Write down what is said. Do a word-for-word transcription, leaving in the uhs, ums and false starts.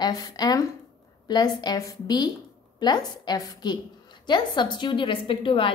F M plus F B plus F K. Just substitute the respective values.